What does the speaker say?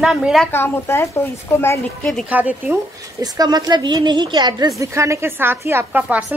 ना मेरा काम होता है, तो इसको मैं लिख के दिखा देती हूँ। इसका मतलब ये नहीं कि एड्रेस दिखाने के साथ ही आपका पार्सल।